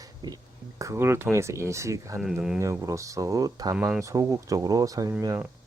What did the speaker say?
그거를 통해서 인식하는 능력으로서 다만 소극적으로 설명.